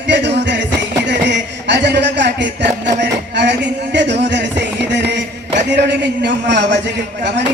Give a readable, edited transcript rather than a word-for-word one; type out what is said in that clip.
ദൂതർ ചെയ്തര്, അജബുകൾ കാട്ടി തന്നവര് അഴകിന്റെ ദൂതർ ചെയ്തര്, കതിരൊളി മിന്നും ആ വജകിൽ കമറി.